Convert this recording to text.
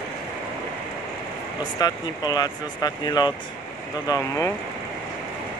Ostatni Polacy, ostatni lot do domu.